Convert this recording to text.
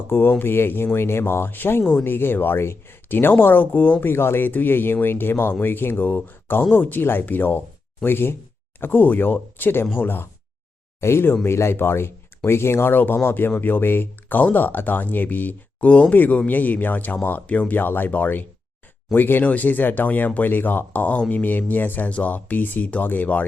ကိုအောင်ဖေရဲ့ရင်ခွင်ထဲမှာရှိုင်းငိုနေခဲ့ပါတယ်။ဒီနောက်မှာတော့ကိုအောင်ဖေကလည်းသူ့ရဲ့ရင်ခွင်ထဲမှာငွေခင်ကိုခေါင်းငုံကြည့်လိုက်ပြီးတော့ငွေခင်အခုကိုရောချစ်တယ်မဟုတ်လားအဲ့လိုမေးလိုက်ပါတယ်။ငွေခင်ကတော့ဘာမှပြန်မပြောဘဲခေါင်းသာအသာညှိပြီးကိုအောင်ဖေကိုမျက်ရည်များချမှပြုံးပြလိုက်ပါတယ်။ငွေခင်တို့ရှေ့ဆက်တောင်းရမ်းပွဲလေးကအောင်အောင်မြင်မြင်မြန်ဆန်စွာပြီးစီးသွားခဲ့ပါတယ်။